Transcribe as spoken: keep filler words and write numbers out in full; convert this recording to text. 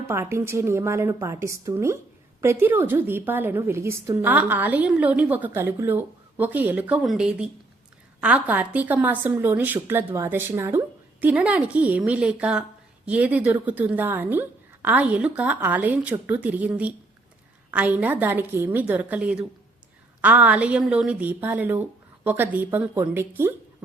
పాటించే నియమాలను పాటిస్తూనే ప్రతిరోజు దీపాలను వెలిగిస్తున్నారు. ఆ ఆలయంలోని ఒక కలుగులో ఒక ఎలుక ఉండేది. ఆ కార్తీక మాసంలోని శుక్ల ద్వాదశి నాడు తినడానికి ఏమీ లేక ఏది దొరుకుతుందా అని ఆ ఎలుక ఆలయం చుట్టూ తిరిగింది. అయినా దానికేమీ దొరకలేదు. ఆ ఆలయంలోని దీపాలలో ఒక దీపం కొండెక్కి.